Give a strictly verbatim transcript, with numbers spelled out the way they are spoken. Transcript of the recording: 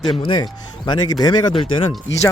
때문에 만약에 매매가 될 때는 이장.